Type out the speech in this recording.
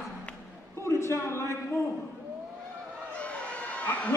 Who did y'all like more?